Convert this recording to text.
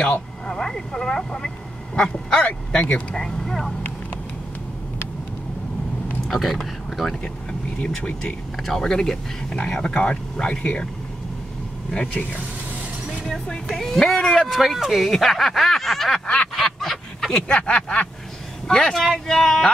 All. All righty, pull it out for me. All right, thank you. Thank you. Okay, we're going to get a medium sweet tea. That's all we're going to get. And I have a card right here. Let's see here. Medium sweet tea? Medium sweet tea. Yes. Oh my God.